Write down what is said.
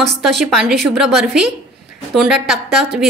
मस्त अशी पांढरी शुभ्र बर्फी तोंडात टाकता.